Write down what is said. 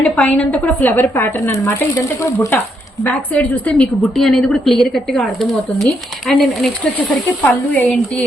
And పైన కూడా flower pattern అనమాట. ఇదంతా కూడా బుట్ట. బ్యాక్ సైడ్ చూస్తే మీకు బుట్టి అనేది కూడా క్లియర్ కట్ గా అర్థమవుతుంది. అండ్ నెక్స్ట్ వచ్చేసరికి పళ్ళు ఏంటి?